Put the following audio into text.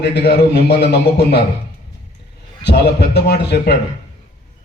రెడ్డి గారు మిమ్మల్ని నమ్ముకున్నారు. చాలా పెద్ద మాట చెప్పాడు.